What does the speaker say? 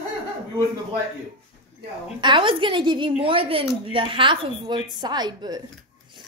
We wouldn't have let you. No. I was gonna give you more than the half of what's side, but.